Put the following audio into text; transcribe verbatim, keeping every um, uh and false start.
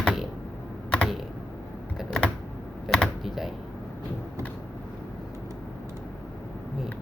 เย่ เย่ กระโดด กระโดดดีใจ นี่